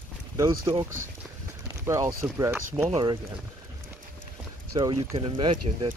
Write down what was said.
Those dogs were also bred smaller again. So you can imagine that